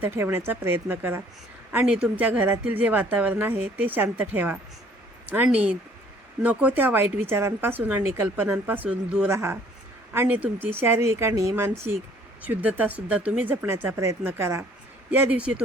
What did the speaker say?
ठेवण्याचा प्रयत्न करा आणि तुमच्या घरातील जे वातावरण आहे ते शांत ठेवा आणि नको त्या वाईट विचारांपासून आणि कल्पनांपासून दूर राहा आणि तुमची शारीरिक आणि मानसिक शुद्धतासुद्धा तुम्ही जपण्याचा प्रयत्न करा. या दिवशी.